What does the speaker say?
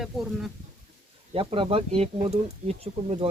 पूर्ण. या प्रभाग 1 मधून इच्छुक उमेदवार.